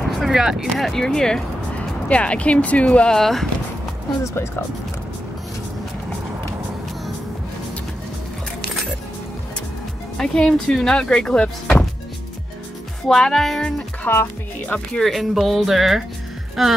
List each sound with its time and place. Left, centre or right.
0.1 s speech: centre
3.2 s speech: centre
4.2 s speech: left
10.1 s speech: centre
13.1 s speech: centre
14.1 s speech: left
15.0 s speech: centre